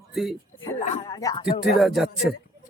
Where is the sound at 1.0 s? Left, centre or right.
Centre.